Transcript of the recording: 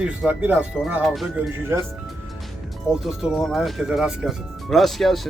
Biraz sonra avda görüşeceğiz. Oltası olan herkese rast gelsin. Rast gelsin.